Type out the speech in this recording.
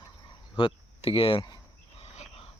ಇವತ್ತಿಗೆ.